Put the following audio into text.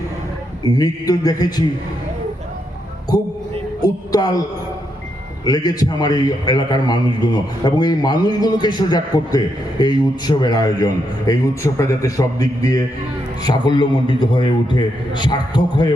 নৃত্য দেখেছি, খুব উত্তাল লেগেছে আমার এই এলাকার মানুষগুলো, এবং এই মানুষগুলোকে সজাগ করতে এই উৎসবের আয়োজন, এই উৎসবটা যাতে সব দিক দিয়ে সাফল্যমণ্ডিত হয়ে উঠে, সার্থক হয়ে।